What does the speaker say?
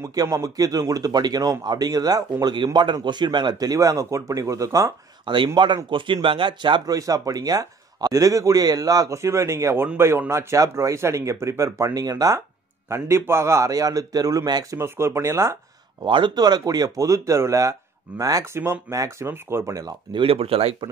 முக்கியத்துவம் கொடுத்து படிக்கணும் அப்படிங்கிறத உங்களுக்கு இம்பார்ட்டன்ட் கொஸ்டின் பேங்கில் தெளிவாக அங்கே கோட் பண்ணி கொடுத்துருக்கோம். அந்த இம்பார்ட்டன்ட் கொஸ்டின் பேங்கை சாப்டர் வைஸாக படிங்க. அது இருக்கக்கூடிய எல்லா கொஸ்டின் பேங்க் நீங்கள் ஒன் பை ஒன்னாக சாப்டர் வைஸாக நீங்கள் ப்ரிப்பேர் பண்ணீங்கன்னா கண்டிப்பாக அரையாண்டு தேர்விலும் மேக்ஸிமம் ஸ்கோர் பண்ணிடலாம். அடுத்து வரக்கூடிய பொது தேர்வில் மேக்ஸிமம் ஸ்கோர் பண்ணிடலாம். இந்த வீடியோ பிடிச்சா லைக் பண்ணுங்கள்.